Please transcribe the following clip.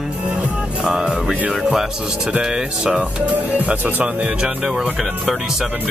Regular classes today, so that's what's on the agenda. We're looking at 37